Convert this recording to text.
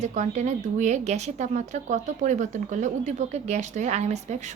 যে কন্টেনার 2-এ গ্যাসের তাপমাত্রা কত পরিবর্তন করলে উদ্দীপকের গ্যাস দ্বয়ের আরএমএস বেগ।